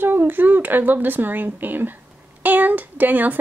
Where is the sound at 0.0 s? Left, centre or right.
Right.